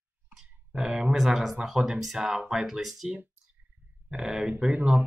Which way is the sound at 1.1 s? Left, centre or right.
Centre.